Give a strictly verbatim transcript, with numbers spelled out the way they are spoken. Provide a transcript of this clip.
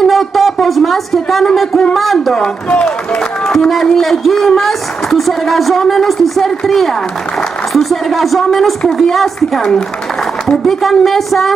Είναι ο τόπος μας και κάνουμε κουμάντο. Την αλληλεγγύη μας στους εργαζόμενους της ερ τρία, στους εργαζόμενους που βιάστηκαν, που μπήκαν μέσα.